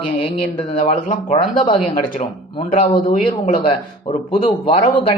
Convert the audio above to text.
ஏங்கின்றது வாழ்க்கெல்லாம் குழந்தை பாக்கியம் கிடைச்சிரும். மூன்றாவது உயிர் உங்களுக்கு ஒரு புது வரவு.